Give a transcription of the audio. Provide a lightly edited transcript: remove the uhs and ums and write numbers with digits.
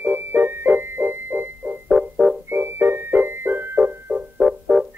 (no speech)